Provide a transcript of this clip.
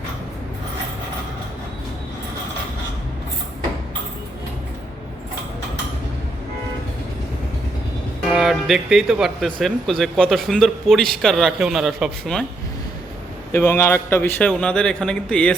আর দেখতেই তো পারতেছেন যে কত সুন্দর পরিষ্কার রাখে ওনারা সব সময়। এবং আর একটা বিষয়, ওনাদের এখানে কিন্তু